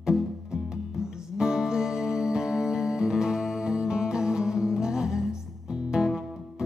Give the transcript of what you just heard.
'Cause nothing will ever last.